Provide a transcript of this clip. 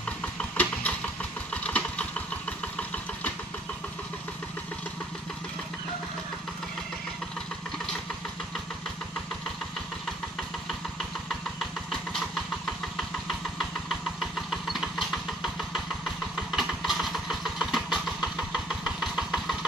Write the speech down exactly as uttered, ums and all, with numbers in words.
(no speech)